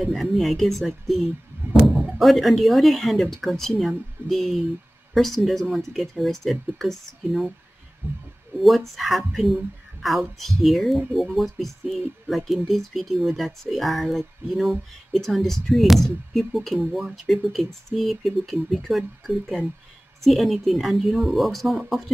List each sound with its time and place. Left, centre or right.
0.0 s speech: centre
8.0 s speech: right
8.5 s speech: centre